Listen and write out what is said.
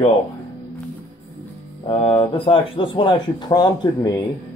Go. This one actually prompted me.